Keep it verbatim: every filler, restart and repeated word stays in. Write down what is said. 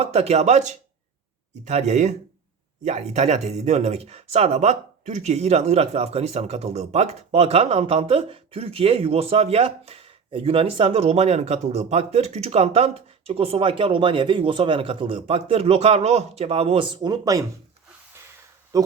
Pakttaki amaç İtalya'yı, yani İtalyan tehdidini önlemek. Sağda bak, Türkiye, İran, Irak ve Afganistan'ın katıldığı pakt. Balkan Antantı Türkiye, Yugoslavya, Yunanistan ve Romanya'nın katıldığı pakttır. Küçük Antant Çekoslovakya, Romanya ve Yugoslavya'nın katıldığı pakttır. Locarno cevabımız, unutmayın.